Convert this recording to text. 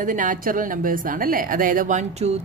Natural numbers ആണ് അല്ലേ? അതായത് 1, 2,